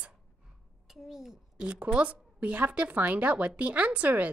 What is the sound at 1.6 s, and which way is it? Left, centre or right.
Speech, right.